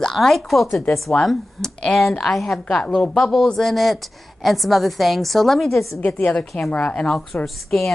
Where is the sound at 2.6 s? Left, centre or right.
Centre.